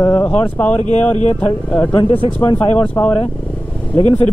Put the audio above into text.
Horse power की है और ये 26.5 हॉर्स पावर है, लेकिन फिर।